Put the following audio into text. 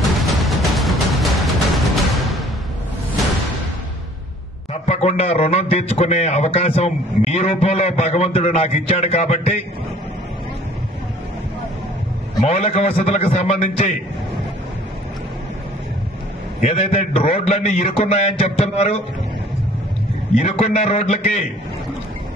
తప్పకుండా రుణం తీర్చుకునే అవకాశం మీ రూపంలో భగవంతుడు నాకు ఇచ్చాడు కాబట్టి మౌలిక వసతులకు సంబంధించి ఏదైతే రోడ్లన్నీ ఇరుకున్నాయని చెప్తున్నారు, ఇరుకున్న రోడ్లకి.